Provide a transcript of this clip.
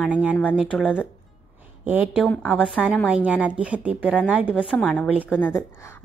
ഞാൻ വന്നിട്ടുള്ളത്. ഏറ്റവും അവസാനമായി ഞാൻ അദ്ദേഹത്തെ പിറന്നാൾ ദിവസമാണ് വിളിക്കുന്നത്.